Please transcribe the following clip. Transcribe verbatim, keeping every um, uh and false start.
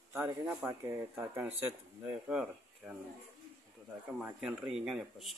Tarikannya pakai tarikan set lever dan untuk tarikan makin ringan ya bos.